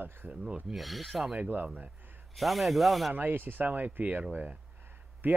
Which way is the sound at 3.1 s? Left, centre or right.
Right.